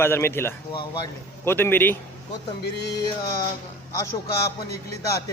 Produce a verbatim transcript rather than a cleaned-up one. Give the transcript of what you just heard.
बाजार मेथीला? वा- वाढले. कोथिंबिरी? कोथंबिरी अं, अशोका आपण इकली दहा ते.